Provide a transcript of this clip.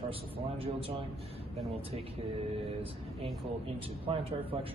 Tarsophalangeal joint. Then we'll take his ankle into plantar flexion.